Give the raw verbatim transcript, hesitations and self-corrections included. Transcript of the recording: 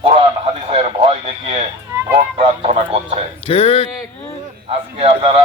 কোরআন হাদিসের ভয় দেখিয়ে ভোট প্রার্থনা করছে। ঠিক। আজকে আপনারা।